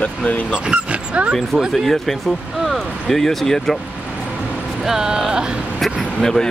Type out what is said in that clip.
Definitely not. Painful? Is the ears painful? Do you use ear drop? Never.